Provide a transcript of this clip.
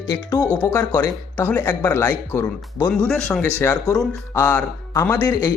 একটু উপকার করে তাহলে একবার লাইক করুন, বন্ধুদের সঙ্গে শেয়ার করুন, আর আমাদের এই